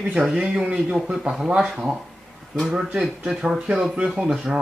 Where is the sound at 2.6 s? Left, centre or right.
Centre.